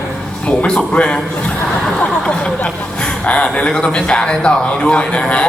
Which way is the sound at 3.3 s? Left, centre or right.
Centre.